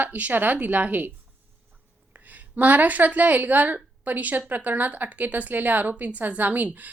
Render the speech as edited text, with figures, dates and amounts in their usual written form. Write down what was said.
इशारा दिला आहे. महाराष्ट्रातल्या एल्गार परिषद प्रकरणात अटकेत असलेल्या आरोपींचा जामीन.